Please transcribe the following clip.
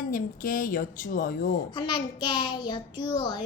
하나님께 여쭈어요. 하나님께 여쭈어요.